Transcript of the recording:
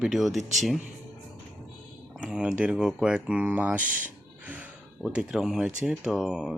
Video দিচ্ছি। দীর্ঘ কয়েক মাস অতিক্রম হয়েছে, তো।